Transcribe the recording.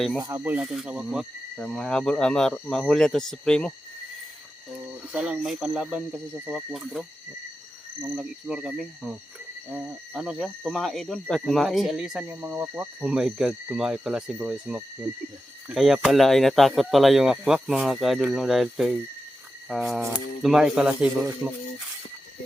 Supremo. Mahabol natin sa wakwak. Mahabol, mahuli natin si Supremo. So, isa lang may panlaban kasi siya sa wakwak, bro. Nung nag-explore kami. Oh. Ano siya? Tumae doon. At tumae. Nagsialisan yung mga wakwak. Oh my God, tumae pala si Bro Smoke yun. Kaya pala ay natakot pala yung wakwak, mga ka-idol, no, dahil kay tumae pala si Bro Smoke.